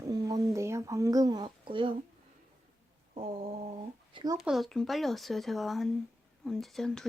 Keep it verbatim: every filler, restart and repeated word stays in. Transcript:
온 건데요. 방금 왔고요. 어, 생각보다 좀 빨리 왔어요. 제가 한 언제지? 한 두